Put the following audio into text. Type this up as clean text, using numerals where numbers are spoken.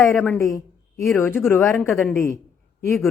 సాయిరామండి. ఈరోజు గురువారం కదండి. ఈ